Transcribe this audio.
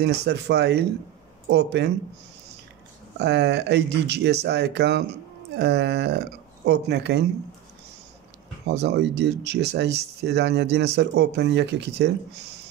دێنە سەر file، open، ADGSI ەکە open ەکەین. وازان ADGSI تێدانە. دێنە سەر open یەکێکی تر.